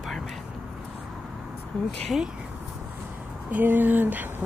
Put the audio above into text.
Apartment. Okay. And